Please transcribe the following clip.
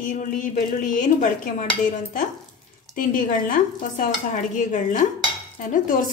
ಈರುಳ್ಳಿ ಬೆಳ್ಳುಳ್ಳಿ ಏನು ಬಳಕೆ ಮಾಡದೇ ಇರುವಂಥ ತಿಂಡಿಗಳನ್ನ, ಹೊಸ ಹೊಸ ಅಡುಗೆಗಳನ್ನ ನಾನು.